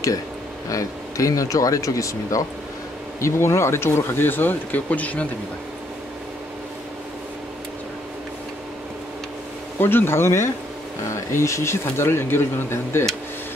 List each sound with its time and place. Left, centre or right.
0.7 s speech: left
3.2 s speech: left
9.8 s speech: left